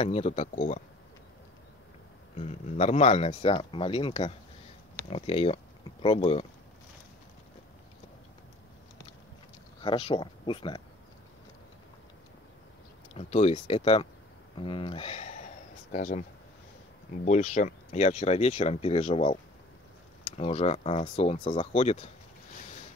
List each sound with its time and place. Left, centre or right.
0.0 s speech: left
2.3 s speech: left
9.8 s speech: left
13.1 s speech: left